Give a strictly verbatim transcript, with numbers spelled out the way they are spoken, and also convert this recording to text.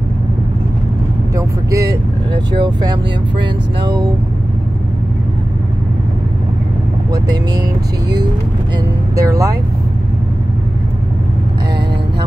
Don't forget, let your family and friends know what they mean to you in their life and how